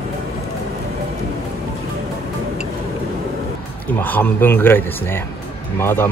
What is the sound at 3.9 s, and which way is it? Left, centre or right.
A man's voice, centre.